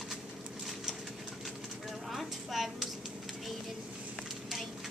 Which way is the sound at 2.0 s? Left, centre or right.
Centre.